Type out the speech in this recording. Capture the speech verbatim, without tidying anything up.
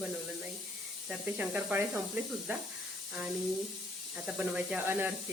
बनवलं नाही. तर ते शंकरपाळे संपले सुद्धा आणि आता बनवायच्या अनारसे.